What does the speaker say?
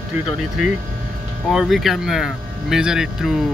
323, or we can measure it through